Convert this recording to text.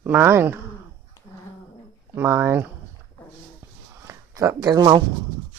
Mine. Mine. What's up, Gizmo?